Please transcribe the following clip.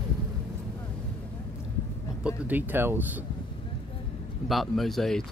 I'll put the details about the mosaic